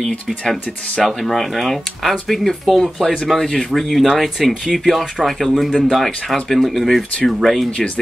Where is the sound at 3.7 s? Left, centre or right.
Centre.